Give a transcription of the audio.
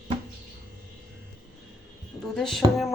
দুধের সঙ্গে।